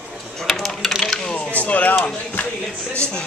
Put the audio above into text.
Oh, slow down.